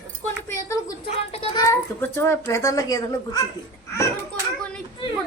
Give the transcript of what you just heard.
కొన్ని పీతలు గుచ్చమంట కదా. గుచ్చమా? పీతలకు ఏదైనా గుచ్చింది. కొన్ని కొన్ని.